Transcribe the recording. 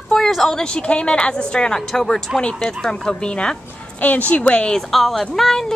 4 years old, and she came in as a stray on October 25th from Covina, and she weighs all of 9